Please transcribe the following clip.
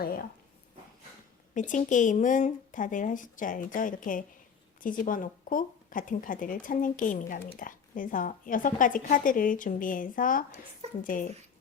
거예요. 매칭 게임은 다들 하실 줄 알죠? 이렇게 뒤집어 놓고 같은 카드를 찾는 게임이랍니다. 그래서 6가지 카드를 준비해서 이제